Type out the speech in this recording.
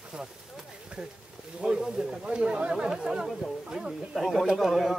我哋嗰陣時我應該去啊。